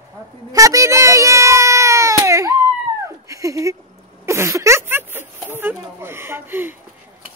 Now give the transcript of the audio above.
Happy New Year!